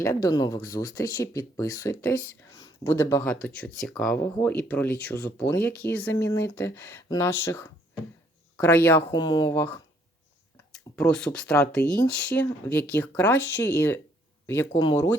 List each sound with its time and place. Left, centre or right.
0.0 s speech: centre